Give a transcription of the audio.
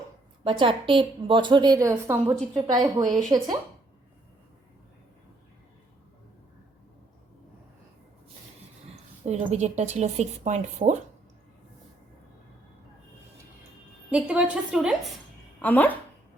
বা চারটে বছরের স্তম্ভচিত্র প্রায় হয়ে এসেছে। তৈলবীজেরটা ছিল 6.4। দেখতে পাচ্ছ স্টুডেন্টস, আমার